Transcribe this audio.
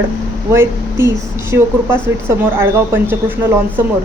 वय 30, शिवकृपा स्वीटसमोर, आडगाव पंचकृष्ण लॉन्ससमोर.